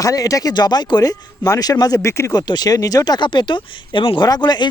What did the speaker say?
তাহলে এটাকে জবাই করে মানুষের মাঝে বিক্রি করতো, সে নিজেও টাকা পেত এবং ঘোড়াগুলো এই।